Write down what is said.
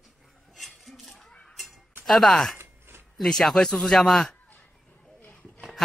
二爸，你想回叔叔家吗？